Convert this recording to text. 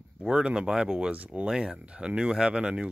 Word in the Bible was land, a new heaven, a new